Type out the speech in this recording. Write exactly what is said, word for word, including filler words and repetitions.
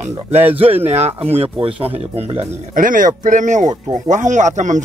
La ya zoe ne a muya poisson sẽn yɛ bũmb la ninga. Rẽ me yaa premier woto wa sẽn wata mam.